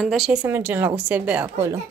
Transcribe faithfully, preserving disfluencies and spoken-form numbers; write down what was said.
Dar și hai să mergem la U S B acolo.